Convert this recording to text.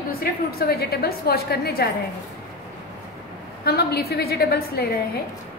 दूसरे फ्रूट्स और vegetables wash करने जा रहे हैं। हम अब लीफी वेजिटेबल्स ले रहे हैं।